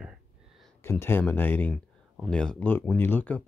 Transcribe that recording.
Contaminating on the other. Look, when you look up